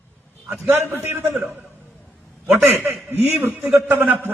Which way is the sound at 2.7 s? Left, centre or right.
Right.